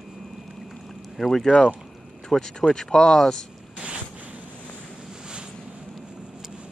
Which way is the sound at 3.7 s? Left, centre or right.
Right.